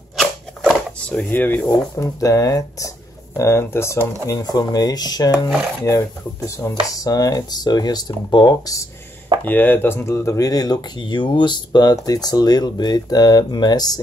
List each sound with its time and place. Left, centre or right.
0.2 s a sound: centre
0.9 s a sound: centre
1.3 s speech: left
2.0 s speech: left
3.3 s speech: left
4.3 s speech: left
5.3 s speech: centre
6.5 s speech: left
9.4 s speech: left